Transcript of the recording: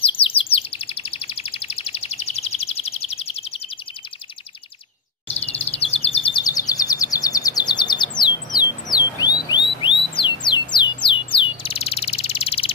(no speech)